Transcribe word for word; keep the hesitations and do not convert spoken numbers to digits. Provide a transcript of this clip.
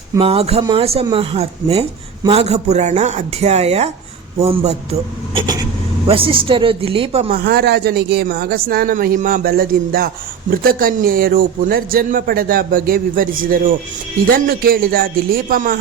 ಮಾಘಮಾಸ ಮಹಾತ್ಮೆ, ಮಾಘಪುರಾಣ, ಅಧ್ಯಾಯ ಒಂಬತ್ತು. ವಸಿಷ್ಠರು ದಿಲೀಪ ಮಹಾರಾಜನಿಗೆ ಮಾಘಸ್ನಾನ ಮಹಿಮಾ ಬಲದಿಂದ ಮೃತಕನ್ಯೆಯರು ಪುನರ್ಜನ್ಮ ಪಡೆದ ಬಗ್ಗೆ ವಿವರಿಸಿದರು. ಇದನ್ನು ಕೇಳಿದ ದಿಲೀಪ.